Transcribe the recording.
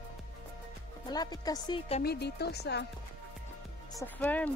Malapit kasi kami dito sa farm.